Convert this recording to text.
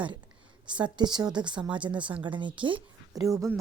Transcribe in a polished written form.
സത്യശോധക് സമാജ് എന്ന സംഘടനയ്ക്ക് രൂപം.